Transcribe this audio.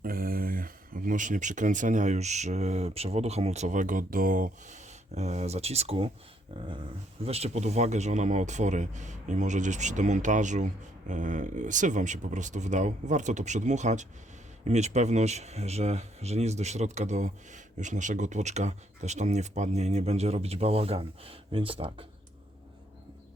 Odnośnie przykręcenia już przewodu hamulcowego do zacisku, weźcie pod uwagę, że ona ma otwory i może gdzieś przy demontażu syf Wam się po prostu wdał. Warto to przedmuchać i mieć pewność, że nic do środka, do już naszego tłoczka też tam nie wpadnie i nie będzie robić bałaganu. Więc tak.